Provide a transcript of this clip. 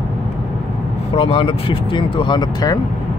From 115 to 110.